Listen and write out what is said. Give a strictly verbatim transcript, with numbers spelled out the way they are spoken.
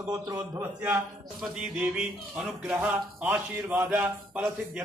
గోత్రోద్భవస్య సరస్వతీ దేవి అనుగ్రహ ఆశీర్వాద ఫలసిద్ధ్య.